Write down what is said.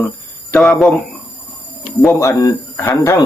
แต่ว่าบ่อันหันทาง